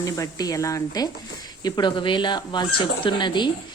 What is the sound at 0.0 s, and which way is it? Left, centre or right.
A woman's voice, centre.